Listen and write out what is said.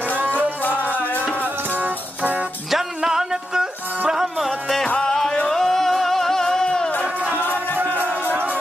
جن نانک برہم تہائیو۔